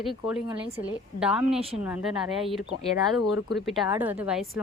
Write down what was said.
சரி கோழிங்களையும் சரி டாமினேஷன் வந்து நிறையா இருக்கும். ஏதாவது ஒரு குறிப்பிட்ட ஆடு வந்து வயசில்.